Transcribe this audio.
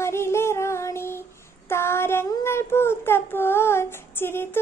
റാണി താരങ്ങൾ പൂത്തപ്പോൾ ചിരി.